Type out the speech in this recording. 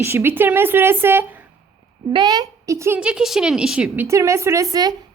İşi bitirme süresi. B. İkinci kişinin işi bitirme süresi.